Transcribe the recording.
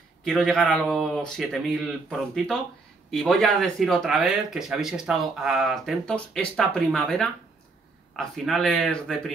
Quiero llegar a los 7000 prontito y voy a decir otra vez que si habéis estado atentos, esta primavera, a finales de